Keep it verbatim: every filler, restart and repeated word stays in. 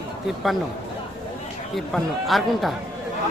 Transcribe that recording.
তিপ্পান্ন, তিপ্পান্ন। আর কোনটা?